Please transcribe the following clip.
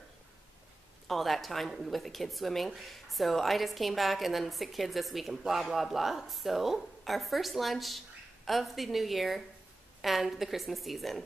all that time with the kids swimming. So I just came back and then sick kids this week and blah, blah, blah. So our first lunch of the new year and the Christmas season.